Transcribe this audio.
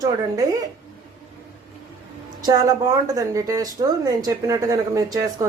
చూడండి, చాలా బాగుంటుందండి టేస్ట్. నేను చెప్పినట్టు కనుక మీరు చేసుకొని.